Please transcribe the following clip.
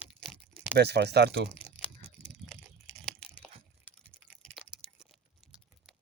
Bez falstartu.